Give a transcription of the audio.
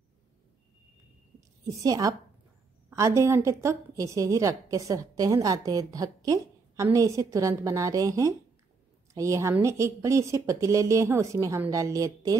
इसे आप आधे घंटे तक ऐसे ही रख के सकते हैं, आधे ढक के। हमने इसे तुरंत बना रहे हैं। ये हमने एक बड़ी सी पतीले लिए हैं, उसी में हम डाल लिए तेल।